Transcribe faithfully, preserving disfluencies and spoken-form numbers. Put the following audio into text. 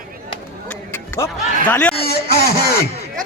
झाले. आहे.